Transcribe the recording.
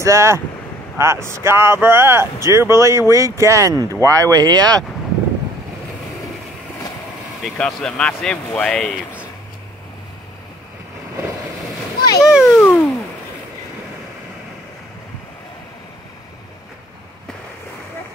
At Scarborough Jubilee Weekend. Why we're here? Because of the massive waves. Woo!